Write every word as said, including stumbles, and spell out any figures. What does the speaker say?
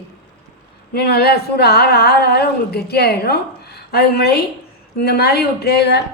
இன்னும் நல்லா சூடு ஆற ஆற ஆற உங்களுக்கு கெட்டியாயிடும். அதுக்கு முன்னாடி இந்த மாதிரி ஒரு ட்ரேயில்.